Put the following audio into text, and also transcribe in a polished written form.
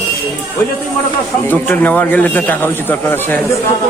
উদ্যোগটা নেওয়ার গেলে তো টাকা পয়সা দরকার আছে।